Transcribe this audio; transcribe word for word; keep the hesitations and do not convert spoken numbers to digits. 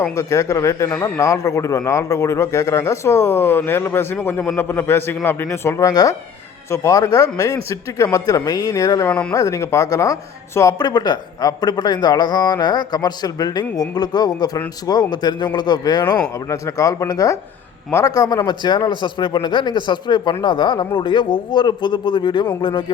அவங்க கேட்குற ரேட் என்னென்னா நாலரை கோடி ரூபா, நாலரை கோடி ரூபா கேட்குறாங்க. ஸோ நேரில் பேசியுமே கொஞ்சம் முன்ன பின்ன பேசிக்கலாம் அப்படின்னு சொல்கிறாங்க. ஸோ பாருங்கள், மெயின் சிட்டிக்கு மத்தியில் மெயின் ஏரியாவில் வேணும்னா இதை நீங்கள் பார்க்கலாம். ஸோ அப்படிப்பட்ட அப்படிப்பட்ட இந்த அழகான கமர்ஷியல் பில்டிங் உங்களுக்கோ உங்கள் ஃப்ரெண்ட்ஸுக்கோ உங்கள் தெரிஞ்சவங்களுக்கோ வேணும் அப்படின்னு கால் பண்ணுங்கள். மறக்காமல் நம்ம சேனலை சப்ஸ்கிரைப் பண்ணுங்கள். நீங்கள் சப்ஸ்கிரைப் பண்ணாதான் நம்மளுடைய ஒவ்வொரு புது புது வீடியோவும் உங்களை நோக்கி.